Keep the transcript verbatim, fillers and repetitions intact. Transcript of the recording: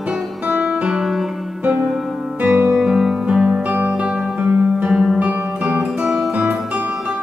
(no speech)